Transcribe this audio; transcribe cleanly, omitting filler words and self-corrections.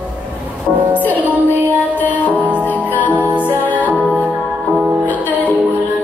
Si algún día te vas de casa, yo te llevo a la